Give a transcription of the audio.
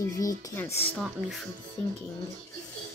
TV can't stop me from thinking.